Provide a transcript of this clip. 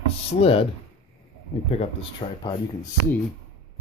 slid. Let me pick up this tripod. You can see.